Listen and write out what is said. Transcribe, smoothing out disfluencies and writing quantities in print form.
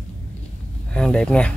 Hang đẹp nha.